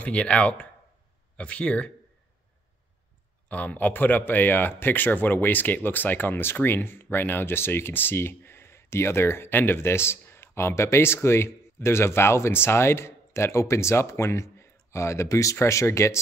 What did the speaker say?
Pumping it out of here. I'll put up a picture of what a wastegate looks like on the screen right now, just so you can see the other end of this. But basically, there's a valve inside that opens up when the boost pressure gets